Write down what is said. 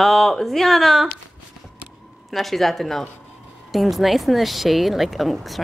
Oh, Ziana! Now she's acting out. Seems nice in the shade, like I'm